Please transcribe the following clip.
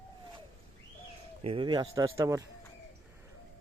এভাবেই আস্তে আস্তে আবার।